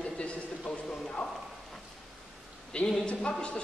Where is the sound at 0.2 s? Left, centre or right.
Left.